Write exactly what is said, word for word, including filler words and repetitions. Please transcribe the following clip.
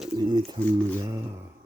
ไม่ธรรมดา